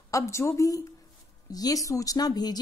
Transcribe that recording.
अब जो भी ये सूचना भेजी।